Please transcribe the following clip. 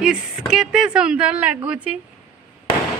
ଇସ୍, କେତେ ସୁନ୍ଦର ଲାଗୁଛି।